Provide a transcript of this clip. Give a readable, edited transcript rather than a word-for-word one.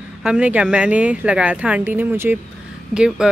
हमने क्या, मैंने लगाया था, आंटी ने मुझे गिफ्ट।